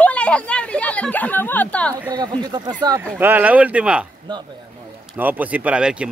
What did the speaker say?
El negro y ya el que me bota. Ay, creo que un poquito pesado, pues. Ah, la última. No, pues ya no, ya. No, pues sí, para ver quién.